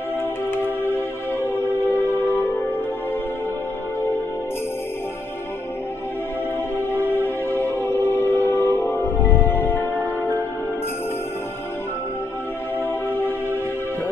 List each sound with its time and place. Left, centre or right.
0.5 s music: left
6.9 s music: left